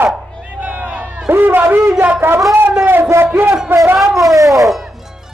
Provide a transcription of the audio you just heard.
¡Viva Villa, cabrones! ¡Y aquí esperamos!